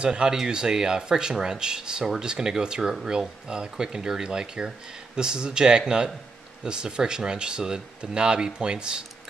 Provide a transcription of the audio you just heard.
On how to use a friction wrench, so we're just going to go through it real quick and dirty like here. This is a jack nut, this is a friction wrench, so that the knobby points